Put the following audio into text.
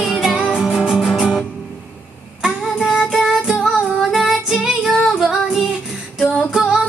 あなたと同じようにどこ。